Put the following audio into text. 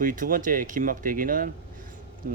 V 두 번째 긴 막대기는